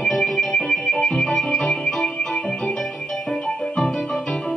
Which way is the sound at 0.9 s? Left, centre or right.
Centre.